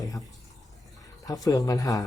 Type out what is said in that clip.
ครับ ถ้าเฟืองมันหา